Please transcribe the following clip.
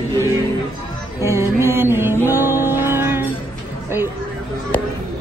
And many more. Wait.